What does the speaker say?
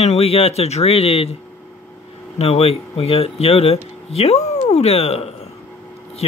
And we got the dreaded, no wait, we got Yoda. Yoda!